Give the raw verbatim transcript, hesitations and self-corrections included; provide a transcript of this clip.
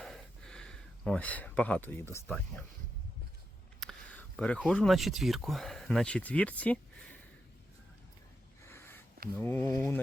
Ось, багато її достатньо. Переходжу на четвірку. На четвірці. Ну,